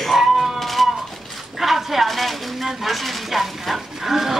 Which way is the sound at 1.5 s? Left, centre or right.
Centre.